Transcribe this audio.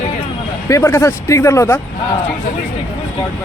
Paper कसा streak धरला होता?